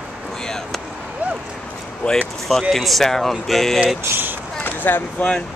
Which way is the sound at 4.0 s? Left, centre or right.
Right.